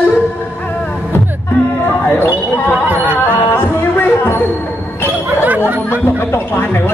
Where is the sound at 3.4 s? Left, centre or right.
Left.